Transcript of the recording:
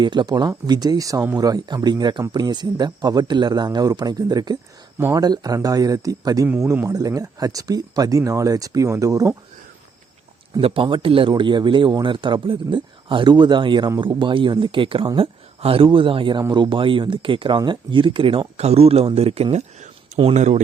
வீடியோக்கில் போகலாம். விஜய் சாமுராய் அப்படிங்கிற கம்பெனியை சேர்ந்த பவர் டில்லர் தாங்க விற்பனைக்கு வந்திருக்கு. மாடல் 2013 மாடலுங்க. HP 14 HP வந்து வரும். இந்த பவர் டில்லருடைய விலை ஓனர் தரப்புலேருந்து 60,000 ரூபாய் வந்து கேட்குறாங்க. 60,000 ரூபாய் வந்து கேட்குறாங்க. இருக்கிற இடம் கரூரில் வந்து இருக்குங்க. ஓனருடைய.